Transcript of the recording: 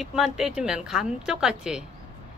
잎만 떼주면 감쪽같이.